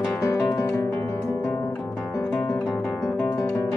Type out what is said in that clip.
(no speech)